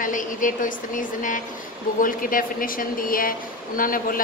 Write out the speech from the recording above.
पहले इरेटोस्थनीज ने भूगोल की डेफिनेशन दी है। उन्होंने बोला।